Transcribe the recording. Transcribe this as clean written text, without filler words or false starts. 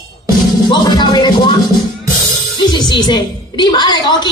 我回头面来看，你是是谁？你嘛爱来共我。